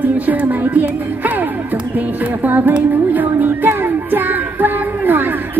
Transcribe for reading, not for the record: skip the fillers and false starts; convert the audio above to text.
金色麦田，嘿，冬天雪花飞舞，有你更加温暖。